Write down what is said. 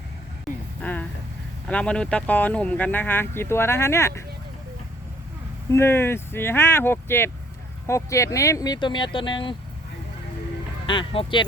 เรามาดูตะกอหนุ่มกันนะคะ กี่ตัวนะคะเนี่ย หนึ่งสี่ห้าหกเจ็ด หกเจ็ดนี้มีตัวเมียตัวหนึ่ง อ่ะ67